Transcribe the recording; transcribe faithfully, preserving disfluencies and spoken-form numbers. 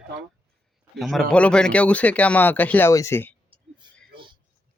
અમારા ભોલુભાઈને કેવું છે કે આમાં કસલા હોય છે.